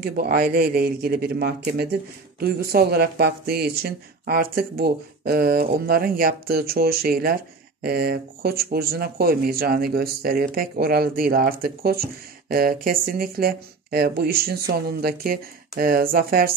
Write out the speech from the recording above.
Bu aileyle ilgili bir mahkemedir. Duygusal olarak baktığı için artık bu onların yaptığı çoğu şeyler Koç burcuna koymayacağını gösteriyor. Pek oralı değil artık Koç. Kesinlikle bu işin sonundaki zafer.